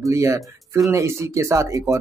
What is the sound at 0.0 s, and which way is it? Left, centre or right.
Speech, right.